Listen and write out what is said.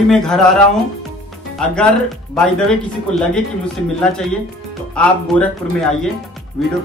मैं घर आ रहा हूँ, अगर by the way किसी को लगे कि मुझसे मिलना चाहिए तो आप गोरखपुर में आइए, वीडियो।